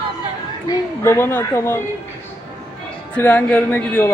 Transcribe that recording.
Babana tamam. Tren garına gidiyorlar.